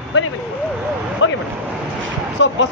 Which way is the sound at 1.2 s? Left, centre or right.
Left.